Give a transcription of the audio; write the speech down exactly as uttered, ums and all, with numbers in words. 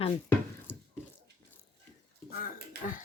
Qani.